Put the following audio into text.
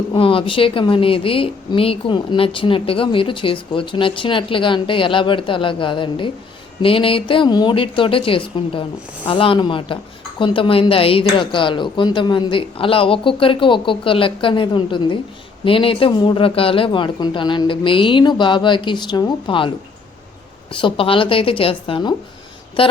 అభిషేకం అనేది మీకు నచ్చినట్టుగా మీరు చేసుకోవచ్చు. నచ్చినట్లుగా అంటే ఎలా పడితే అలా కాదండి. నేనైతే మూడిటితోటే చేసుకుంటాను అలా అనమాట. కొంతమంది 5 రకాలు, కొంతమంది అలా ఒక్కొక్కరికి ఒక్కొక్క లెక్క అనేది ఉంటుంది. నేనైతే 3 రకాలే వాడుకుంటానండి. మెయిన్ బాబాకి ఇష్టము పాలు, సో పాలతో అయితే చేస్తాను.